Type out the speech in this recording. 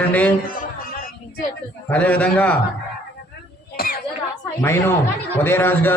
అదేవిధంగా మైను ఉదయరాజు గారు.